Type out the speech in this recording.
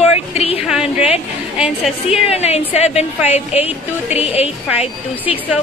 300 and sa 09758238526. So,